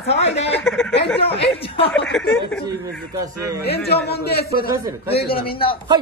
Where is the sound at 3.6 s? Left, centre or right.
Left.